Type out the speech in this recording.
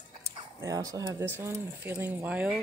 They also have this one, Feeling Wild.